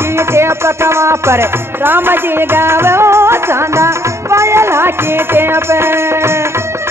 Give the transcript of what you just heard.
की टेप कवा पर राम जी गावे ओ चांदा पायला की टेप।